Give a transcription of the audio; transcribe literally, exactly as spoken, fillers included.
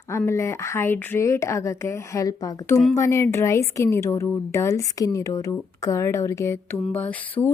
ಆಮೇಲೆ ಹೈಡ್ರೇಟ್ ಆಗೋಕ್ಕೆ ಹೆಲ್ಪ್ ಆಗುತ್ತೆ. ತುಂಬಾ ಡ್ರೈ ಸ್ಕಿನ್ ಇರೋರು, ಡಲ್ ಸ್ಕಿನ್ ಇರೋರು ಕರ್ಡ್ ಅವ್ರಿಗೆ ತುಂಬ ಸೂಟ್.